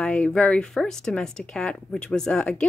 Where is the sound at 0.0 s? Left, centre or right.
Centre.